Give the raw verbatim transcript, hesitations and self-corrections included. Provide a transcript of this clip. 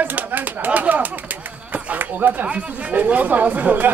小川ちゃん、小川さん、あそこ。